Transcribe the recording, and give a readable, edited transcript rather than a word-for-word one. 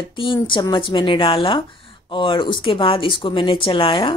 3 चम्मच मैंने डाला और उसके बाद इसको मैंने चलाया।